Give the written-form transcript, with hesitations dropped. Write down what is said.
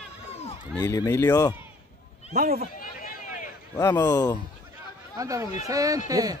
Emilio, Emilio. Vamos. Vamos. Anda, Vicente.